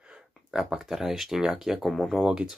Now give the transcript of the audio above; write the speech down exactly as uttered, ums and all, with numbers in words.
A pak teda ještě nějaký jako monology, co